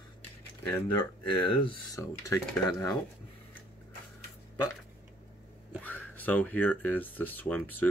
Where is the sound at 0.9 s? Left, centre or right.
Left.